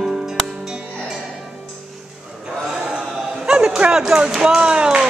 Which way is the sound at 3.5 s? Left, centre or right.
Right.